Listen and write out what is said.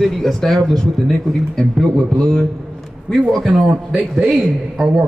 City established with iniquity and built with blood. We walking on, they are walking.